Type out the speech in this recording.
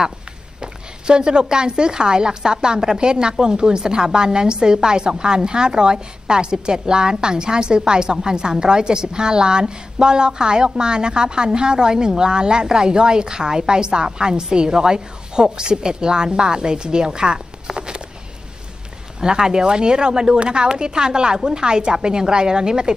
ส่วนสรุปการซื้อขายหลักทรัพย์ตามประเภทนักลงทุนสถาบันนั้นซื้อไป 2,587 ล้าน ต่างชาติซื้อไป 2,375 ล้าน บล.ขายออกมานะคะ 1,501 ล้าน และรายย่อยขายไป 3,461 ล้านบาทเลยทีเดียวค่ะ แล้วค่ะเดี๋ยววันนี้เรามาดูนะคะว่าทิศทางตลาดหุ้นไทยจะเป็นอย่างไรเดี๋ยวตอนนี้มาติด